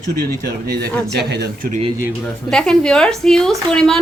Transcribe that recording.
চুড়িও নিতে পারবেন। এই দেখেন, দেখাই দেন চুড়ি, এই যে এগুলো আসলে। দেখেন ভিউয়ার্স, হিউজ পরিমাণ।